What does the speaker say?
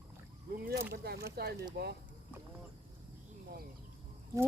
ลุงเยี่ยมเพิ่นได้มาใส่นี่บ่ มอง